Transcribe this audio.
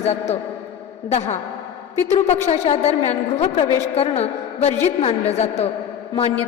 जातं. 10. पितृपक्षाच्या दरम्यान गृहप्रवेश करणं वर्जित मानलं जातं. मान्यता.